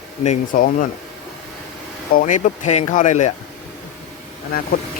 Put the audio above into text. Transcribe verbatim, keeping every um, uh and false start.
หนึ่งสองนู่น ออกนี้ปุ๊บแทงเข้าได้เลยอะ อนาคต